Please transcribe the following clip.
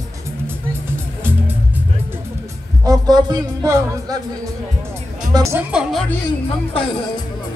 Ọkọ̀ bí ń bọ̀ lẹ́mi. Bàbá ń bọ̀ lórí nọ́mbà yẹn.